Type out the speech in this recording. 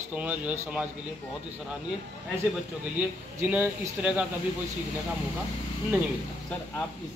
वास्तव में जो है समाज के लिए बहुत ही सराहनीय, ऐसे बच्चों के लिए जिन्हें इस तरह का कभी कोई सीखने का मौका नहीं मिलता। सर, आप इस